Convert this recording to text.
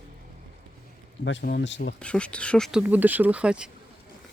Бач, воно не шелох. Що ж тут буде шелихати?